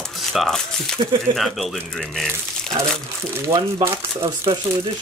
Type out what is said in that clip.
Stop. You're not building Dream Mirrors. Out of one box of special edition.